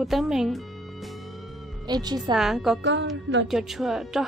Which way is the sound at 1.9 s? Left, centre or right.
Centre.